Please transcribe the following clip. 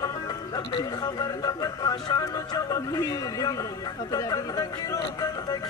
نه پېښور د بدمعاشانو جوابګیر یم، نه بندګي روګندګي.